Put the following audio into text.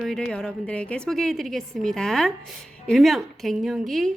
오일을 여러분들에게 소개해 드리겠습니다. 일명 갱년기